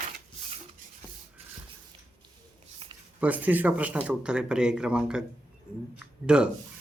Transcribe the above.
35व्या प्रश्नाचं उत्तर आहे पर्याय क्रमांक ड.